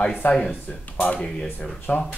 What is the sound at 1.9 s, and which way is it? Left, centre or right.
Speech, left.